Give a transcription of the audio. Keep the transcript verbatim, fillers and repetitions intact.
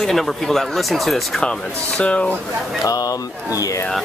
A number of people that listen to this comment, so, um, yeah.